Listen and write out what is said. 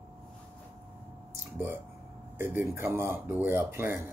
But it didn't come out the way I planned it.